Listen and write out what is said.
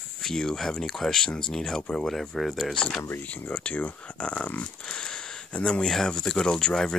If you have any questions, need help or whatever, there's a number you can go to. And then we have the good old driver.